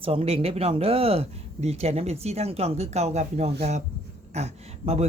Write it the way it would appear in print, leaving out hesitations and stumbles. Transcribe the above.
สองเด้งได้อพี่น้องเด้อดีใจนำ FC ทั้งช่องคือเก่าครับพี่น้องครับ อ่ะมาเบิ่ง